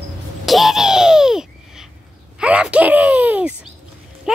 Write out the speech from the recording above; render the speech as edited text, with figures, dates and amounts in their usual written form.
Kitty! I love kitties!